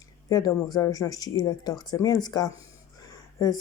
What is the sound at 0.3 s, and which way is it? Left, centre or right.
Speech, centre.